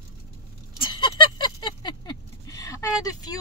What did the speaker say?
I had to fuel.